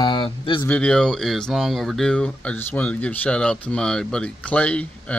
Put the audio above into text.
This video is long overdue. I just wanted to give a shout out to my buddy Clay.